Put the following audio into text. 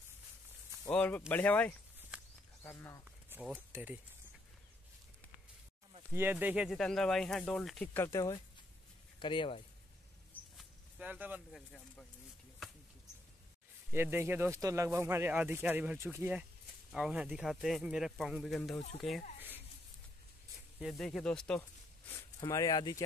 और बढ़िया भाई, खतरनाक। ओ तेरी। ये देखिए जितेंद्र भाई हैं डोल ठीक करते हुए, करिए भाई। तो बंद कर। ये देखिए दोस्तों लगभग हमारी आधी क्यारी भर चुकी है। आओ हैं दिखाते हैं, मेरे पाँव भी गंदे हो चुके हैं। ये देखिए दोस्तों हमारी आधी।